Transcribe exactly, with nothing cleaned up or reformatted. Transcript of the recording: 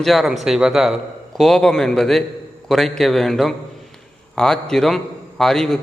சஞ்சாரம் செய்வதால் கோபம் என்பதை குறைக்க வேண்டும். ஆத்திரம் அறிவு.